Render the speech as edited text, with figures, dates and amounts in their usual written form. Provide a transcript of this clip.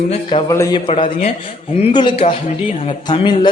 கவலையப்படாதீங்க. உங்களுக்காக வேண்டி நாங்கள் தமிழில்.